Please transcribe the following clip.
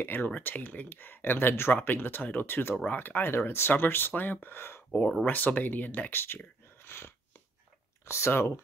And retaining, and then dropping the title to The Rock either at SummerSlam or WrestleMania next year. So,